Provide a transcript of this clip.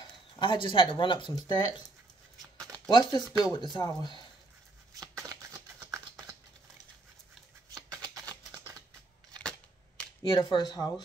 I just had to run up some steps. What's the spill with the Tower? Yeah, the first house.